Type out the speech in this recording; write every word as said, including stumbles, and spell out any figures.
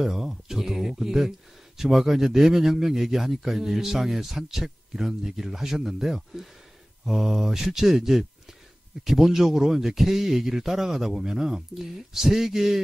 저도. 근데 예, 예. 지금 아까 이제 내면 혁명 얘기하니까 이제 음. 일상의 산책 이런 얘기를 하셨는데요. 어, 실제 이제 기본적으로 이제 K 얘기를 따라가다 보면은 예. 세계.